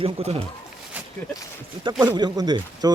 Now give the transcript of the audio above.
형 거잖아. 딱 봐도 우리 형 건데. 저.